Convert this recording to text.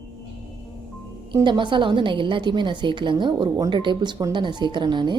இந்த மசாலா வந்து நான் எல்லாத்தையுமே நான் சேர்க்கலைங்க. ஒரு 1.5 டேபிள் ஸ்பூன் தான் நான் சேர்க்குறேன் நான்.